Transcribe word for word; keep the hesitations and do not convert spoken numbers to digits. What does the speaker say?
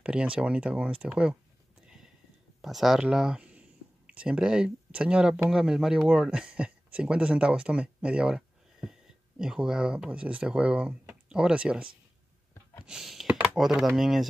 Experiencia bonita con este juego. Pasarla. Siempre, hey, señora, póngame el Mario World. cincuenta centavos, tome, media hora. Y jugaba pues este juego horas y horas. Otro también es.